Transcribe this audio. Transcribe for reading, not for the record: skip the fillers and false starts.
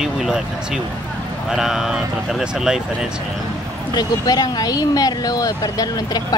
Y lo defensivo para tratar de hacer la diferencia. Recuperan a Imer luego de perderlo en tres